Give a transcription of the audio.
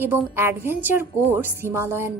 এবং adventure course Himalayan.